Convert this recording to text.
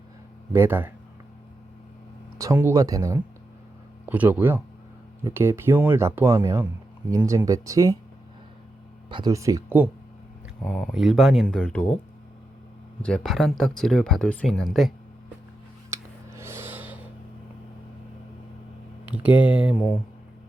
매달 청구가 되는 구조고요. 이렇게 비용을 납부하면 인증 배지 받을 수 있고, 일반인들도 이제 파란 딱지를 받을 수 있는데, 이게 뭐